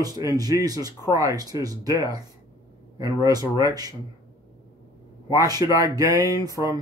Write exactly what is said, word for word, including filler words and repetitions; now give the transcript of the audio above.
In Jesus Christ, his death and resurrection. Why should I gain from